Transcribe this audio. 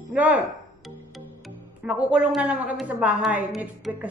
Yun. Makukulong na naman kami sa bahay next week.